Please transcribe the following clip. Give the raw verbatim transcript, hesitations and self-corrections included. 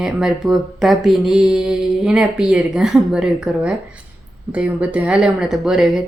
મારી ભાભીની એના પિયર ગામ બરેવ કરવા. તો એવું બધું હાલે. હમણાં તો બરેવ હે.